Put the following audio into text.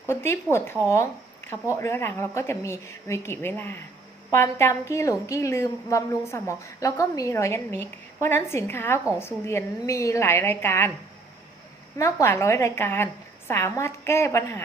คนที่ปวดท้องกระเพาะเรื้อรังเราก็จะมีเวกิเวลา ความจำขี้หลงขี้ลืมบำรุงสมองเราก็มีรอยัลมิกเพราะนั้นสินค้าของซูเรียนมีหลายรายการ มากกว่า100รายการ สามารถแก้ปัญหา